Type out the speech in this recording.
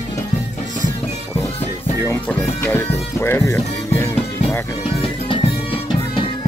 Procesión por las calles del pueblo y aquí vienen las imágenes de